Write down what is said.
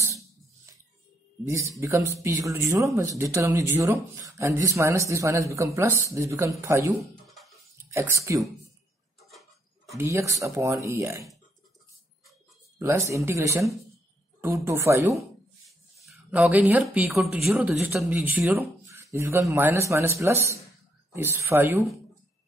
This becomes p equal to 0, this term is 0, and this minus this minus become plus, this becomes 5 x cube dx upon ei plus integration 2 to 5. Now again here p equal to 0, so this term is 0, this becomes minus minus plus is 5.